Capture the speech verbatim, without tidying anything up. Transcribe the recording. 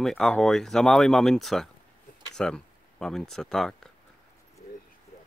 Ahoj, zamávej mamince. Sem, mamince, tak.